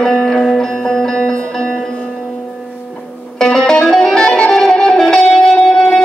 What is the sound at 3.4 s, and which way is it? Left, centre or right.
Music, centre.